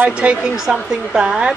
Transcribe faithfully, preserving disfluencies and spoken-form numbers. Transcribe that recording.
By taking something bad.